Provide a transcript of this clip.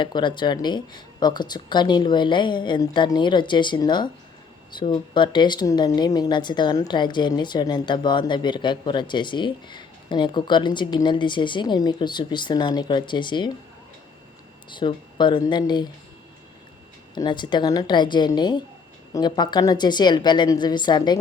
కూర చూడండి, ఒక చుక్క నీళ్ళు పోయలే, ఎంత నీరు వచ్చేసిందో. సూపర్ టేస్ట్ ఉందండి. మీకు నచ్చితే కానీ ట్రై చేయండి. చూడండి ఎంత బాగుందో బీరకాయ కూర వచ్చేసి. నేను కుక్కర్ నుంచి గిన్నెలు తీసేసి నేను మీకు చూపిస్తున్నాను. ఇక్కడ వచ్చేసి సూపర్ ఉందండి. నచ్చితే కన్నా ట్రై చేయండి. ఇంకా పక్కన వచ్చేసి ఎల్లిపాయలు ఎంత చూపిస్తా అంటే.